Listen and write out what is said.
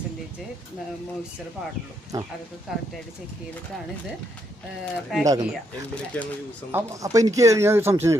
Percentage moisture പാടുള്ളൂ. അതൊക്കെ കറക്റ്റായിട്ട് ചെക്ക് ചെയ്തിട്ടാണ് ഇത് പാക്ക് ചെയ്യുക. എന്തിനൊക്കെയാണ് യൂസ്? അപ്പോൾ എനിക്ക് ഞാൻ ഒരു സംശയം.